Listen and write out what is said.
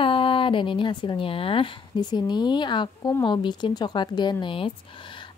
Dan ini hasilnya. Di sini aku mau bikin coklat ganache.